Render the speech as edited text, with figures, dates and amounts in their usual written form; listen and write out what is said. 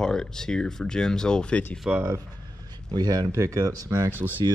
Parts here for Jim's old 55. We had him pick up some axle seals.